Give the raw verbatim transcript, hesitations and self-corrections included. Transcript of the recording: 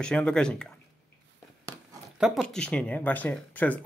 Bezpośrednio do gaźnika. To podciśnienie właśnie przez